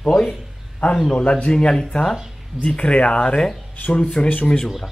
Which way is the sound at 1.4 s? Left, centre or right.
Centre.